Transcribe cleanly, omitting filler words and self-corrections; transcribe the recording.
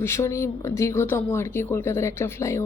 ভীষণই দীর্ঘতম আর কি কলকাতার একটা ফ্লাইওভার।